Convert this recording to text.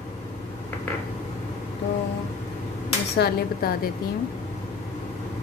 तो मसाले बता देती हूँ।